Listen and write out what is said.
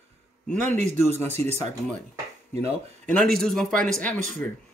None of these dudes gonna see this type of money, you know? And none of these dudes gonna fight in this atmosphere.